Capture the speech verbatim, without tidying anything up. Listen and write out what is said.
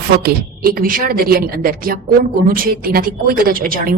ફકે એક વિશાળ દરિયાની અંદર ત્યાં કોણ કોનું છે તેનાથી કોઈ કદાચ અજાણ્યું.